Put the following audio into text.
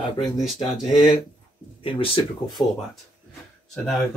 I bring this down to here in reciprocal format. So now we've